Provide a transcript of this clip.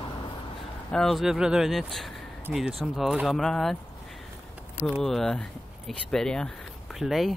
Jeg er Oskar fra Drøynytt. Videosamtalekamera her på Xperia Play.